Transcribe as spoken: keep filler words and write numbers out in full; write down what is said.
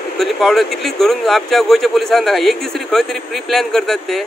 कसली पावडर तितलीच धरून आमच्या गोंयच्या पोलिसांक दाखय. एक दीस तरी खंय तरी प्री प्लॅन करतात ते.